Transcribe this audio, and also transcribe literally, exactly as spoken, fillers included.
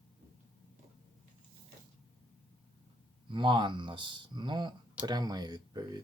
Маннос. Ну, прямий відповідь.